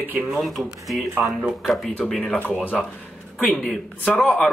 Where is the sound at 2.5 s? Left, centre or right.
Left.